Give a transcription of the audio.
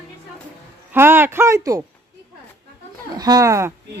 হ্যাঁ খাই তো। হ্যাঁ।